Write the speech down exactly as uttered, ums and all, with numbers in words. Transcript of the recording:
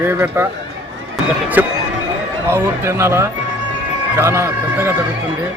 మా ఊరు తిరునాల చాలా పెద్దగా జరుగుతుంది.